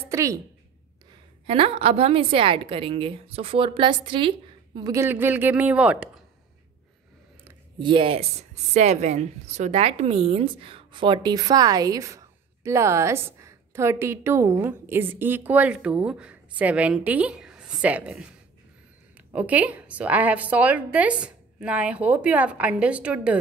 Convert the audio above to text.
3, है ना। अब हम इसे add करेंगे। So 4 plus 3 will give me what? Yes, 7. So that means 45 plus 32 is equal to 77. Okay, so I have solved this. Now I hope you have understood the